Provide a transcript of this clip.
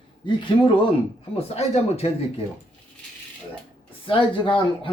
이 기물은 한번 사이즈 한번 재드릴게요. 사이즈가 한